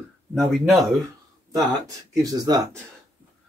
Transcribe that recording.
Now we know that gives us that.